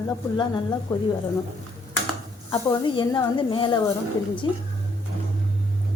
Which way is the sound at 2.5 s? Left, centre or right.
Centre.